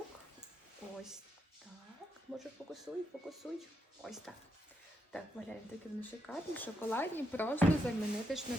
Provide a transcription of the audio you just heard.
Ось так. Може, фокусуй, фокусуй. Ось так. Так, погляньте, які вони шикарні, шоколадні, просто замінити шнур.